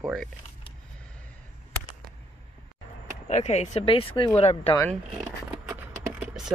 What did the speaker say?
Okay, so basically what I've done, so